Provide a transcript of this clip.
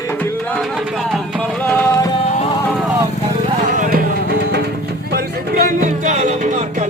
జిల్లానంత అమ్మలారా, అక్కలారా, పరిశుభ్రంగా ఉంచాలమ్మ.